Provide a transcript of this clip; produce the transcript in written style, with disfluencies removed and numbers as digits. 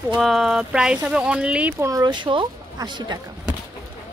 Price হবে only 1580 টাকা।